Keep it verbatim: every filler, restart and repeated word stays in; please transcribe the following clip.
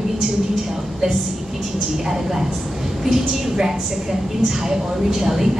Into detail, let's see P T G at a glance. P T G ranked second in Thai oil retailing.